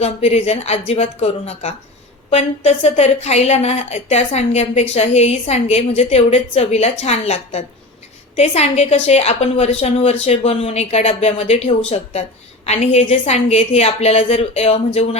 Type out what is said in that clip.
Comparison अजिबात करू नका. पण तसं तर खायला ना त्या सांडग्यांपेक्षा हेही सांडगे म्हणजे तेवढेच चवीला छान लागतात. ते सांडगे कसे आपण वर्षानुवर्षे बनवून एका डब्यामध्ये ठेवू शकतात आणि हे जे सांडगे आहेत हे आपल्याला जर म्हणजे.